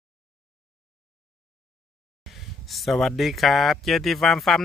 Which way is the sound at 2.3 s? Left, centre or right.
Centre.